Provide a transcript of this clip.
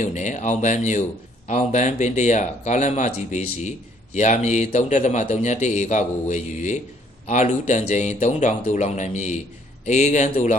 မြို့နယ် အောင်ပန်းမြို့ အောင်ပန်းပင်းတယ ကားလမ်းမကြီးဘေးရှိ ယာမြေ 3.01 ဧကကို ဝယ်ယူ၍ အာလူးတန်ချိန် 3000 သိုလှောင်နိုင်မည့် အအေးခန်းသိုလှောင်